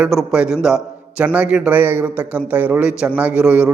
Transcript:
2 ರೂಪಾಯಿದಿಂದ ಚೆನ್ನಾಗಿ ಡ್ರೈ ಆಗಿರತಕ್ಕಂಥ ಈರುಳ್ಳಿ, ಚೆನ್ನಾಗಿರೋ ಈರುಳ್ಳಿ.